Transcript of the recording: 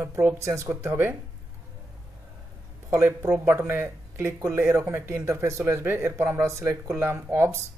Probe change করতে হবে। ফলে প্রোব বাটনে ক্লিক করলে এরকম একটি ইন্টারফেস চলে আসবে। এরপর আমরা সিলেক্ট করলাম অবস।